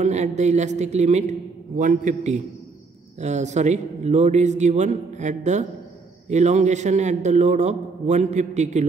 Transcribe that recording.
At the elastic limit 150, sorry, load is given at the elongation at the load of 150 kN.